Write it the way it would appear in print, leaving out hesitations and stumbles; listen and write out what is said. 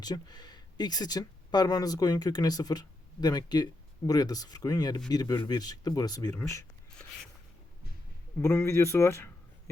Için. X için parmağınızı koyun köküne 0. Demek ki buraya da 0 koyun. Yani 1 bölü 1 çıktı. Burası 1'miş. Bunun videosu var.